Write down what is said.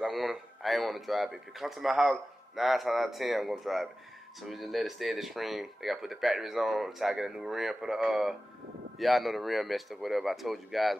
I ain't want to drive it. If it comes to my house, 9 times out of 10, I'm going to drive it. So we just let it stay at the stream. They got to put the factories on until I get a new rim for the, you all know the rim messed up, whatever I told you guys.